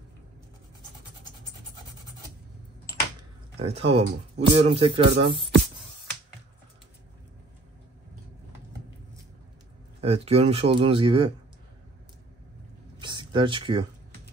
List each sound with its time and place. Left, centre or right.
3.6 s speech: right
9.9 s speech: right
13.0 s a sound: centre